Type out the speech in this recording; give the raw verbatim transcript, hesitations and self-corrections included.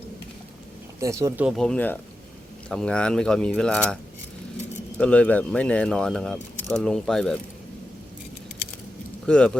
แต่ส่วนตัวผมเนี่ย ทำงานไม่ค่อยมีเวลา ก็เลยแบบไม่แน่นอนนะครับ ก็ลงไปแบบ เพื่อเพื่อ